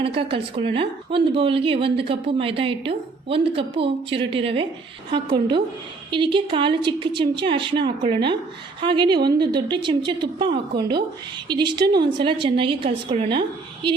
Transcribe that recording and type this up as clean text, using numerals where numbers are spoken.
ತನಕ ಕಲಿಸ್ಕೊಳ್ಳೋಣ. ಒಂದು ಬೌಲ್ಗೆ 1 ಕಪ್ಪು ಮೈದಾ ಹಿಟ್ಟು, 1 ಕಪ್ಪು ಚಿರೋಟಿ ರವೆ ಹಾಕ್ಕೊಂಡು ಇದಕ್ಕೆ ಕಾಲು ಚಿಕ್ಕ ಚಮಚ ಅರಿಶಿಣ ಹಾಕ್ಕೊಳ್ಳೋಣ. ಹಾಗೆಯೇ ಒಂದು ದೊಡ್ಡ ಚಮಚ ತುಪ್ಪ ಹಾಕ್ಕೊಂಡು ಇದಿಷ್ಟನ್ನು ಒಂದು ಸಲ ಚೆನ್ನಾಗಿ ಕಲಿಸ್ಕೊಳ್ಳೋಣ. ಈ